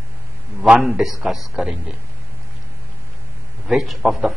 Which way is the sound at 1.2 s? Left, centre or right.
Centre.